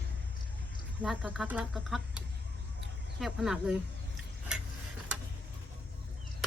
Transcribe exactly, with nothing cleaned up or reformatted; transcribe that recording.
ละกะคักละกะคัก แซ่บขนาดเลย